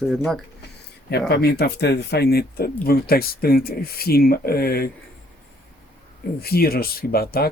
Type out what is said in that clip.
To jednak. Ja pamiętam wtedy fajny był tekst, ten film Wirus chyba, tak?